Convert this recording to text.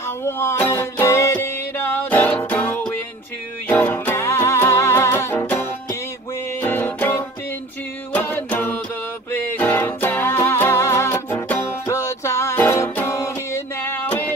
I wanna let it all just go into your mind. It will drift into another place in time. The time will be here now.